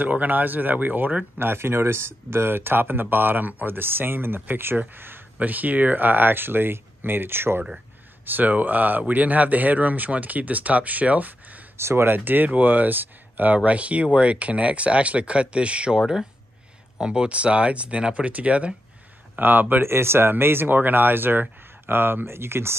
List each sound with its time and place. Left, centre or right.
0.0 s speech: right
1.4 s speech: right
8.3 s speech: right
11.7 s speech: right
12.1 s speech: right
13.6 s speech: right
17.0 s speech: centre
19.3 s speech: right
19.8 s speech: right